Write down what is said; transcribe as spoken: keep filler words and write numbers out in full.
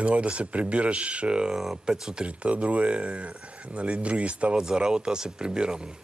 Едно е да се прибираш а, пет сутринта, друго е, нали, други стават за работа, аз се прибирам.